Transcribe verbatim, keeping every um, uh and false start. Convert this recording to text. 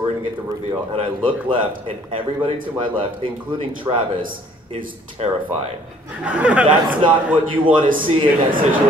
We're gonna get the reveal, and I look left, and everybody to my left, including Travis, is terrified. That's not what you want to see in that situation.